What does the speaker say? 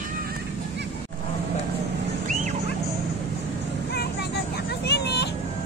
Ke sini.